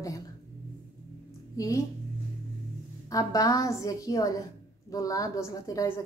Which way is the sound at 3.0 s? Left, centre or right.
Centre.